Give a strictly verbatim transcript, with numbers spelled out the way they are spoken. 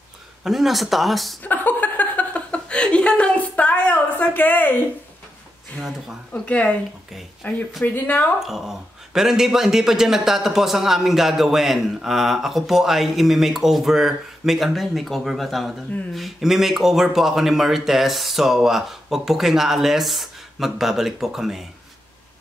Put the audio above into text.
Ano yung nasa taas? Yan ang styles, okay. Sigurado ka? Okay. Okay. Are you pretty now? Oo. Pero hindi pa hindi pa diyan nagtatapos ang aming gagawin. Ah, ako po ay imi-makeover, make ano ba yun? Makeover ba tama doon? Mm. Imi-makeover po ako ni Marites. So, ah, wag po kayong aalis. Magbabalik po kami.